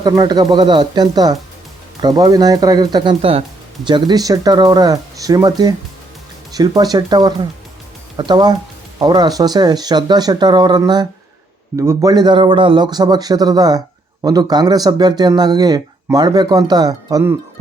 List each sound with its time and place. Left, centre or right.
0.0 s speech: centre